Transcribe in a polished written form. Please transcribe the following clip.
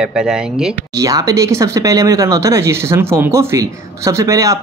पे जाएंगे। यहाँ पे देखिए सबसे पहले हमें करना होता है रजिस्ट्रेशन फॉर्म को फिल। तो सबसे पहले आपको